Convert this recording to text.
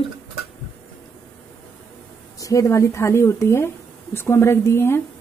छेद वाली थाली होती है उसको हम रख दिए हैं।